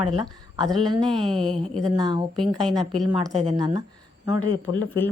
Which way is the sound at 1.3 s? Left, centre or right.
Centre.